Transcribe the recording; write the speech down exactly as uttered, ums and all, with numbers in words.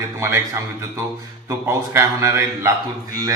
तुम्हाला एक सांगू इच्छितो, तो पाऊस काय होणार आहे लातूर जिल्ह्यात.